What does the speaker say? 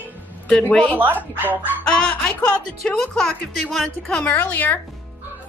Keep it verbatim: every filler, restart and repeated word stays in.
Did we? Called a lot of people. Uh, I called the two o'clock if they wanted to come earlier.